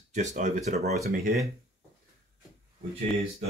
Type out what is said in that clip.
Just over to the right of me here, which is the